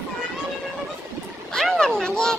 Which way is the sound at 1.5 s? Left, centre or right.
Centre.